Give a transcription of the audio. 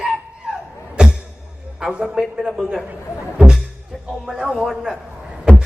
เอาสักเม็ดไหมล่ะมึงอ่ะ ฉันอมมาแล้วหนน่ะ